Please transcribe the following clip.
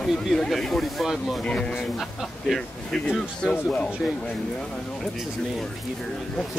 Me beat, I got 45 locked. And they did Too expensive so well to change. When, what's his name? Peter.